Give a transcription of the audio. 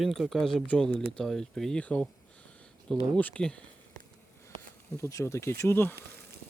Жінка каже, бджоли літають. Приїхав до ловушки. Ну, тут ще таке чудо.